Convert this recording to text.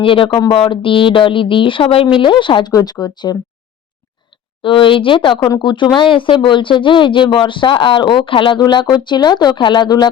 যেরকম বড়দি, ডলিদি সবাই মিলে সাজগোজ করছে। তো এই যে তখন কুচুমা এসে বলছে যে এই যে বর্ষা আর ও খেলাধুলা করছিল, তো খেলাধুলা।